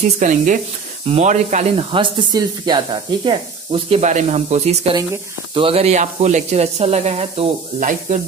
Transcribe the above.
करेंगे मौर्यकालीन हस्तशिल्प क्या था, ठीक है, उसके बारे में हम कोशिश करेंगे। तो अगर ये आपको लेक्चर अच्छा लगा है तो लाइक कर।